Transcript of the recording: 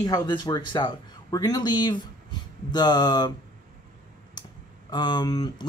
How this works out. We're gonna leave the